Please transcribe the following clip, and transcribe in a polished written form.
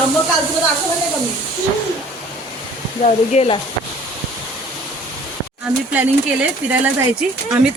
मग काल तुला दाखवलं नाही का मी? जाऊ दे, गेला. आम्ही प्लॅनिंग केले फिरायला जायची आम्ही.